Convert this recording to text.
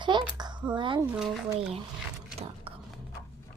Кленової. Так.